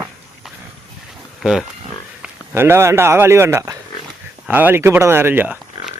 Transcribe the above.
വേണ്ട വേണ്ട, ആ കളി വേണ്ട, ആ കളിക്ക് ഇവിടെ നേരമില്ല.